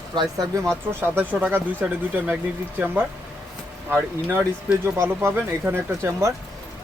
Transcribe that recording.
Price থাকবে মাত্র 2700 টাকা। দুই সাইডে দুইটা ম্যাগনেটিক চেম্বার, আর ইনার স্পেসও ভালো পাবেন। এখানে একটা চেম্বার।